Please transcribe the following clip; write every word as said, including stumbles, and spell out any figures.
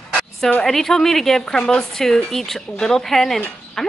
So Eddie told me to give crumbles to each little pen, and I'm